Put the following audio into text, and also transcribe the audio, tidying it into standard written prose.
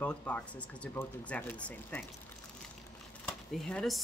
Both boxes because they're both exactly the same thing. They had a